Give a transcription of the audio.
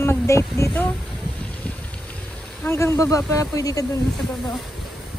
Mag-date dito. Hanggang baba pala, pwede ka dun sa baba.